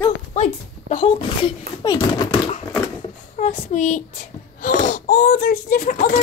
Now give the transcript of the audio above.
No, wait, the whole, wait. Oh, sweet. Oh, there's different other.